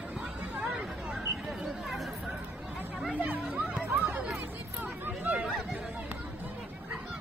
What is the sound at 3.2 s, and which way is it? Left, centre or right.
Chatter, right.